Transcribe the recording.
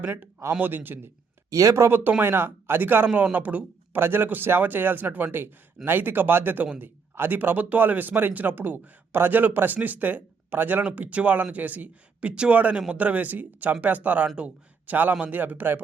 Cabinet ఆమోదించింది. ఏ ప్రభుత్వమైనా అధికారంలో ఉన్నప్పుడు ప్రజలకు సేవ చేయాల్సినటువంటి నైతిక బాధ్యత ఉంది. అది ప్రభుత్వాలు విస్మరించినప్పుడు ప్రజలు ప్రశ్నిస్తే ప్రజలను పిచ్చివాళ్లను చేసి పిచ్చివాడని ముద్ర వేసి చంపేస్తారా అంటూ చాలామంది అభిప్రాయపడుతున్నారు.